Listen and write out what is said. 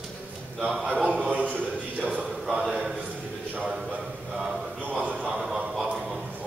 Now, I won't go into the details of the project, just to keep it short, but I do want to talk about what we want to